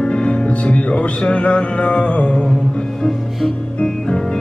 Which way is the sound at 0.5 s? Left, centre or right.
Left.